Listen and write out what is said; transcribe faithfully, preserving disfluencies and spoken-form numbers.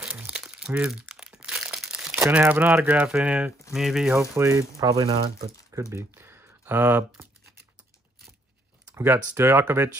We're gonna have an autograph in it, maybe, hopefully, probably not, but could be. Uh, we got Stojakovic.